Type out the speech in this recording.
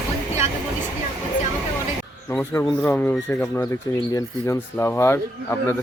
নমস্কার বন্ধুরা, আমি অভিষেক, আপনারা দেখছেন ইন্ডিয়ান পিজন্স লাভার। আপনাদের।